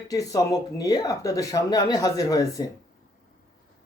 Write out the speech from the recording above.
একটি চমক নিয়ে আপনাদের সামনে আমি হাজির হয়েছি।